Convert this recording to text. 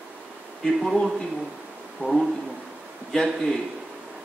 Y por último, ya que